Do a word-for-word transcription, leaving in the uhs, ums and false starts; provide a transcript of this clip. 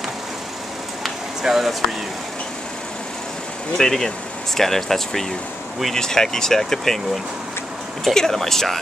Skylar, that's for you. Say it again. Skylar, that's for you. We just hacky sacked a penguin. Would you get out of my shot?